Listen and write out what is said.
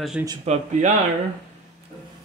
A gente papear.